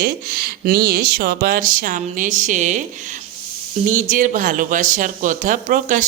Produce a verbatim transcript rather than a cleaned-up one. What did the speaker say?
নিয়ে সবার সামনে সে নিজের ভালোবাসার কথা প্রকাশ।